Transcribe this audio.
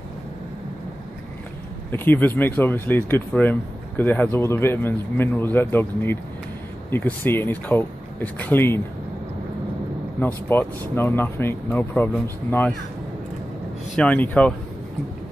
The Keepers mix obviously is good for him because it has all the vitamins, minerals that dogs need. You can see it in his coat. It's clean. No spots, no nothing, no problems. Nice, shiny coat.